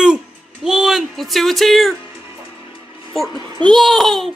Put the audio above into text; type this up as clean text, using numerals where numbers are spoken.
2, 1. Let's see what's here. Whoa!